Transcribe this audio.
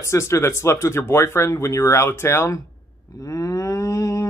Sister that slept with your boyfriend when you were out of town?